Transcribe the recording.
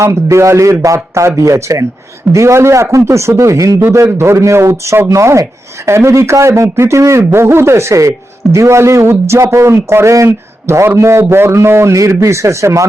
দিওয়ালির বার্তা দিয়েছেন। দিওয়ালি এখন তো শুধু হিন্দুদের ধর্মীয় উৎসব নয়, আমেরিকা এবং পৃথিবীর বহু দেশে দিওয়ালি উদযাপন করেন ধর্ম বর্ণ নির্বিশেষে।